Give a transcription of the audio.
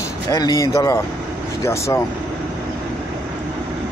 É lindo, olha lá. Judiação.